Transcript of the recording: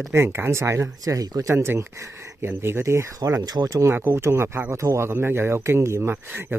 俾人揀晒啦。即係如果真正人哋嗰啲可能初中啊、高中啊拍個拖啊咁樣，又有經驗啊，又。